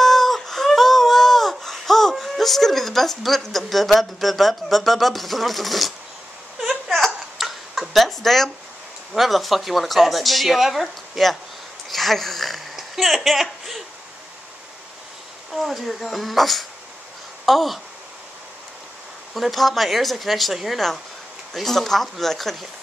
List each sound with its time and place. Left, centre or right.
0.0 s a sound: centre
6.6 s hiccup: centre
7.3 s a sound: centre
9.1 s speech: centre
15.5 s speech: centre
19.3 s speech: centre